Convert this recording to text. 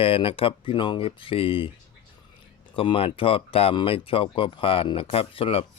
ร์นะครับพี่น้อง FC ก็มาชอบตามไม่ชอบก็ผ่านนะครับสำหรับ